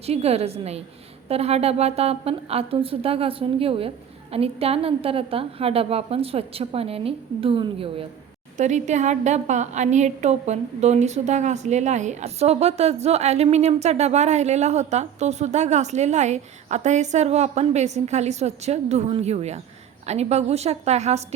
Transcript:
गरज नाही. तर हा डबा आता आपण आतूनसुद्धा घासून घेऊयात आणि त्यानंतर आता हा डबा आपण स्वच्छ पाण्याने धुवून घेऊयात. तर इथे हा डबा आणि हे टोपण दोन्हीसुद्धा घासलेला आहे. सोबतच जो ॲल्युमिनियमचा डबा राहिलेला होता तो सुद्धा घासलेला आहे. आता हे सर्व आपण बेसिनखाली स्वच्छ धुवून घेऊया. आणि बघू शकता हा.